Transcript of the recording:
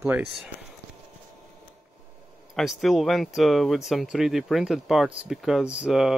Place. I still went with some 3D printed parts because